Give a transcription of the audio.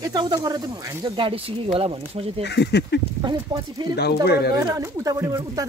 यताउता गरेर त हामी चाहिँ गाडी सिकेको होला भन्ने सोचेको थिएँ। अनि पछि फेरि उताबाट गएर अनि उतापट्टिबाट उता।